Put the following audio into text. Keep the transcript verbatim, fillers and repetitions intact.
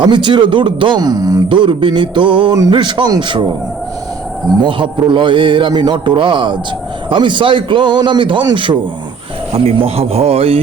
আমি চির দুর্দম, দুর্বিনীত, নৃশংস। মহাপ্রলয়ের আমি নটরাজ, আমি সাইক্লোন, আমি ধ্বংস, আমি মহাভয়।